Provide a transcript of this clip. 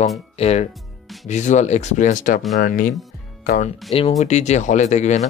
এবং এর ভিজুয়াল এক্সপিরিয়েন্সটা আপনারা নিন, কারণ এই মুভিটি যে হলে দেখবে না।